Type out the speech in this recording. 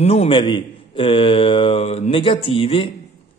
Numeri negativi.